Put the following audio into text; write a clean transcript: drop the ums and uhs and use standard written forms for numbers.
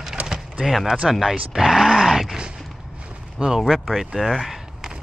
Damn, that's a nice bag. Little rip right there.